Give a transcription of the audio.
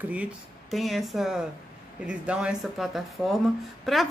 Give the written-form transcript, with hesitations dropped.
Inscritos. Eles dão essa plataforma para